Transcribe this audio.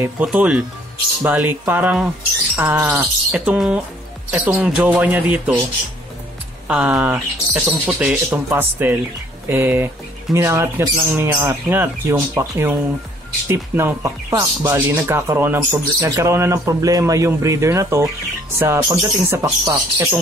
Putol. Balik parang itong jowa niya dito, itong puti, itong pastel, eh ninangat-ngat ng ninangat-ngat yung tip ng pakpak. Bali, nagkaroon na ng problema yung breeder na to sa pagdating sa pakpak. Itong